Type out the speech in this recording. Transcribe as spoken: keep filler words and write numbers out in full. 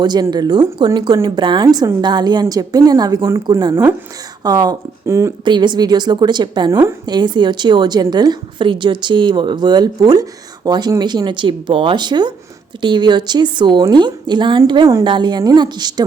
General కొన్ని కొన్ని brands ఉండాలి అని చెప్పి నేను అవి కొనుక్కున్నాను. ప్రీవియస్ వీడియోస్లో కూడా చెప్పాను. ఏసీ వచ్చి ఓ జనరల్, ఫ్రిడ్జ్ వచ్చి Whirlpool, washing machine వచ్చి బాష్, టీవీ వచ్చి సోనీ, ఇలాంటివే ఉండాలి అని నాకు ఇష్టం.